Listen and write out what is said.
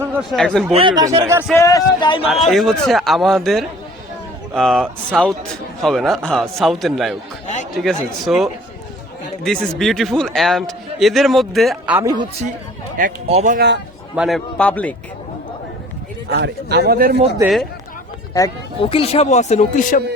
একজন বলিউডের নায়ক। আর এই হচ্ছে আমাদের সাউথ হবে না, হ্যাঁ, সাউথের নায়ক, ঠিক আছে। So this is beautiful and এদের মধ্যে আমি হচ্ছি এক অবাগা মানে পাবলিক। আর আমাদের মধ্যে এক উকিল সাহেবও আছেন। উকিল সাহেব।